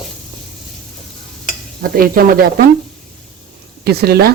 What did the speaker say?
आता याच्यामध्ये आपण किसलेला.